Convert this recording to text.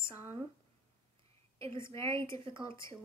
Song. It was very difficult to